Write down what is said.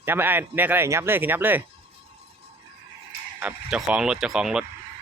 ยับไปไอ้เนี่ยก็ได้ยับเลยขยับเลย ครับเจ้าของรถเจ้าของรถ